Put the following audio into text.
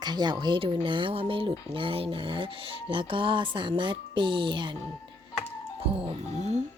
เขย่าให้ดูนะว่าไม่หลุดง่ายนะ แล้วก็สามารถเปลี่ยน ผม